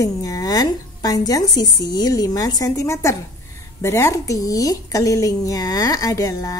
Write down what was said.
Dengan panjang sisi 5 cm. Berarti kelilingnya adalah